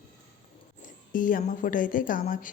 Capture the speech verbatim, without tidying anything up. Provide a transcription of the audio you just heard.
ఈ అమ్మ ఫోటో అయితే కామాక్షి.